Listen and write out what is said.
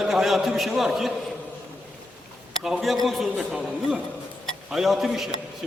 Hayatı bir şey var ki kavga yapmak zorunda kaldım, değil mi? Hayatı bir şey.